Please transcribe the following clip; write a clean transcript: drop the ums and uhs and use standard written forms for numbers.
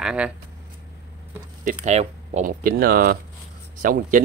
Ha. Tiếp theo bộ 1969.